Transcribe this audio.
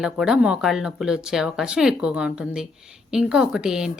కూడా మోకాళ్ళ నొప్పులు వచ్చే అవకాశం ఎక్కువగా ఉంటుంది. ఇంకా ఒకటి ఏంటి?